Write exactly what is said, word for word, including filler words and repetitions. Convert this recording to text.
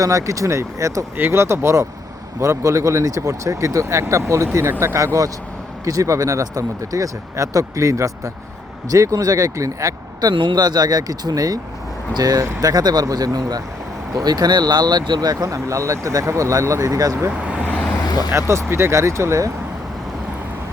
না কিছু নেই। এত এগুলা তো বরফ, বরফ গলে গলে নিচে পড়ছে, কিন্তু একটা পলিথিন, একটা কাগজ কিছুই পাবে না রাস্তার মধ্যে, ঠিক আছে? এত ক্লিন রাস্তা, যে কোনো জায়গায় ক্লিন, একটা নোংরা জায়গা কিছু নেই যে দেখাতে পারবো যে নোংরা। তো ওইখানে লাল লাইট জ্বলবে এখন, আমি লাল লাইটটা দেখাবো, লাল লাইট এদিকে আসবে। তো এত স্পিডে গাড়ি চলে।